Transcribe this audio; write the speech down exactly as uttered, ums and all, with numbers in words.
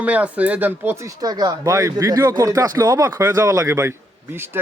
আছে, এই দেন পঁচিশ টাকা। ভাই, ভিডিও করতে আসলে অবাক হয়ে যাওয়া লাগে ভাই। বিশ টাকা।